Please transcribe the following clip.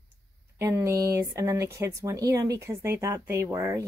in these, and then the kids wouldn't eat them because they thought they were,